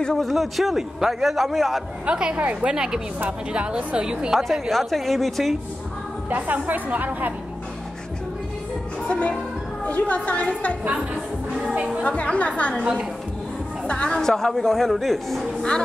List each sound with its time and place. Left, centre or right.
0.2 s a man's voice: centre
2.0 s a woman's voice: centre
4.3 s a man's voice: centre
6.3 s a woman's voice: right
9.0 s music: left
9.8 s a woman's voice: left
12.0 s a woman's voice: left
13.8 s a woman's voice: left; by 15.4 s centre